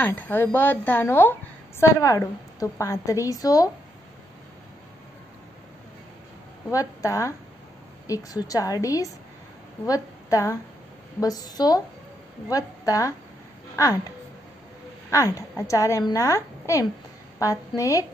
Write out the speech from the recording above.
8. હવે બધાનો સરવાળો, તો 3500 વત્તા 140 વત્તા 200 વત્તા 8 8, આ ચાર એમના એમ, 5 ને 1.